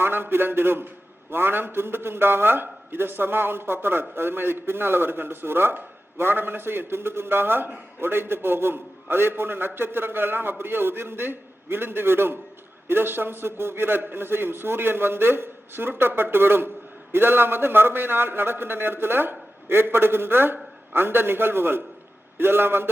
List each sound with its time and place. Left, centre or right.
0.0 s a man's voice: right